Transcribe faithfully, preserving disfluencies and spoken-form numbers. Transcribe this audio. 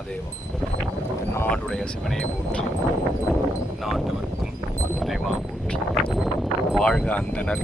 தேவா. தென்னாடுடைய சிவனே போற்றி, நாட்டவர்க்கும் இறைவா போற்றி. வாழ்க அந்தணர்.